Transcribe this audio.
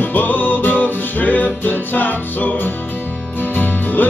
Bulldozer stripped the topsoil.